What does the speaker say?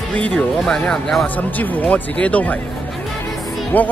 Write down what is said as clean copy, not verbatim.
video 啊嘛，啱唔啱啊？甚至乎我自己都係，我。